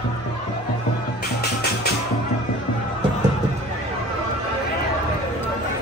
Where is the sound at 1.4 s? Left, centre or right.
Left.